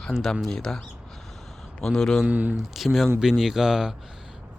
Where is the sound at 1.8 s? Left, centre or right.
Centre.